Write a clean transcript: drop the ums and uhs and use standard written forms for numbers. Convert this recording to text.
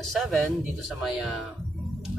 7 dito sa may